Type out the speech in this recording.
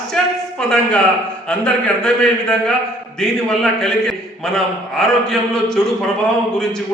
హాస్యాస్పదంగా అందరికీ అర్థమయ్యే విధంగా దీనివల్ల కలిగే మన ఆరోగ్యంలో చెడు ప్రభావం గురించి.